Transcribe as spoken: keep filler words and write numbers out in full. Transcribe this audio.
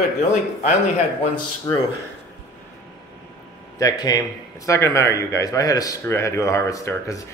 The only I only had one screw that came. It's not gonna matter to you guys, but I had a screw I had to go to the hardware store because